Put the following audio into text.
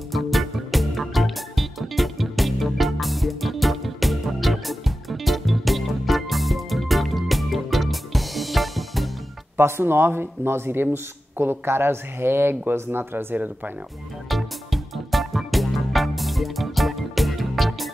Passo 9, nós iremos colocar as réguas na traseira do painel.